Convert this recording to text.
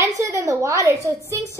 Denser than the water, so it sinks.